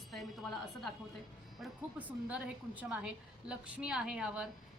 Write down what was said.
मी तुम्हाला असं दाखवते, पण खूप सुंदर हे कुंचम आहे. लक्ष्मी आहे यावर.